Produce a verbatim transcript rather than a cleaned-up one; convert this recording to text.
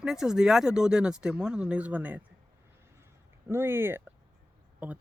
З дев'ятої до одинадцятої можна до них дзвонити. Ну і от.